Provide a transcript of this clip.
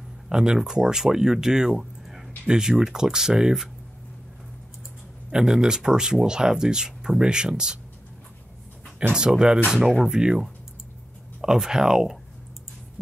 And then of course what you do is you would click save, and then this person will have these permissions. And so that is an overview of how